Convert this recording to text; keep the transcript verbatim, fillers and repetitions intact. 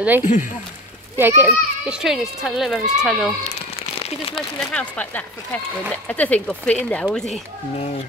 Yeah, get him. It's true, this tunnel, let him have his tunnel. You can just imagine a house like that for Peppa, and I don't think he'll fit in there, would he? No.